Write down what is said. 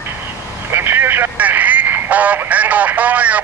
The PSI is heat of and or fire.